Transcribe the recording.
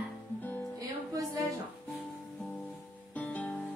Et on pose la jambe.